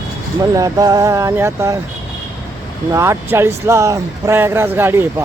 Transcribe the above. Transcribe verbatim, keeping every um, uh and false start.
म्हणलं आता. आणि आता आठ चाळीसला प्रयागराज गाडी आहे पा.